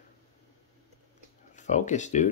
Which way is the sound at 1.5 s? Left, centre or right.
Centre.